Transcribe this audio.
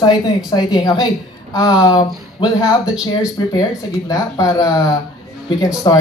Exciting, exciting. Okay, we'll have the chairs prepared sa gitna para we can start.